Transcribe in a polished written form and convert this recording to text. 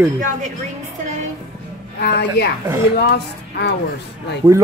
Y'all get rings today? Yeah, we lost ours. Like. We